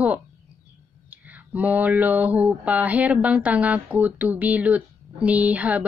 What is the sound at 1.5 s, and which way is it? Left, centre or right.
Speech, right.